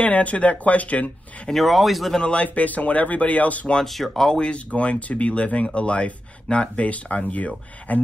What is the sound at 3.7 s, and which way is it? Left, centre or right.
Speech, centre.